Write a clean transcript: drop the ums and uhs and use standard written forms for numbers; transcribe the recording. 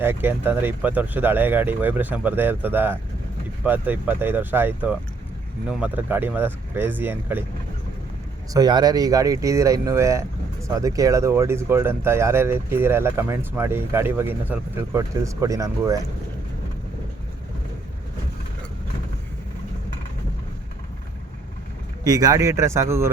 ಯಾಕೆ ಅಂತಂದರೆ 20 ವರ್ಷದ ಹಳೆ ಗಾಡಿ ವೈಬ್ರೇಷನ್ ಬರದೇ ಇರ್ತದ. 20-25 ವರ್ಷ ಆಯಿತು, ಇನ್ನೂ ಮಾತ್ರ ಗಾಡಿ ಮಾತ್ರ ಕ್ರೇಜಿ ಅಂದ್ಕೊಳ್ಳಿ. ಸೊ ಯಾರ್ಯಾರು ಈ ಗಾಡಿ ಇಟ್ಟಿದ್ದೀರಾ ಇನ್ನೂ, ಸೊ ಅದಕ್ಕೆ ಹೇಳೋದು old is gold ಅಂತ. ಯಾರ್ಯಾರು ಇಟ್ಟಿದ್ದೀರಾ ಎಲ್ಲ ಕಮೆಂಟ್ಸ್ ಮಾಡಿ. ಗಾಡಿ ಬಗ್ಗೆ ಇನ್ನೂ ಸ್ವಲ್ಪ ತಿಳಿಸ್ಕೊಡಿ ನನಗೂ. ಈ ಗಾಡಿ ಇಟ್ಟರೆ ಸಾಕು ಗುರು.